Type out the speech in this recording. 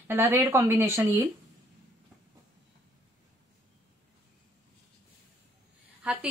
याला red combination येईल. हा.